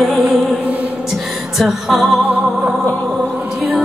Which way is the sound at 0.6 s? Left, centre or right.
Right.